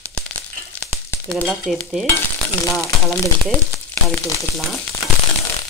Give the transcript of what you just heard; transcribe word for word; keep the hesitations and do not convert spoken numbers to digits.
இதெல்லாம் சேர்த்து நல்லா கலந்து விட்டு வதக்கி விட்டுக்கலாம்.